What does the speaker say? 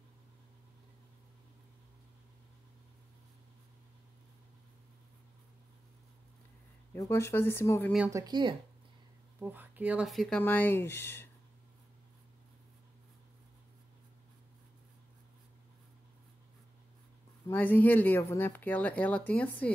Eu gosto de fazer esse movimento aqui, porque ela fica mais em relevo, né? Porque ela tem